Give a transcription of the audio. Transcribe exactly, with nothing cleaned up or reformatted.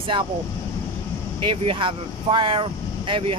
Example, if you have a fire, if you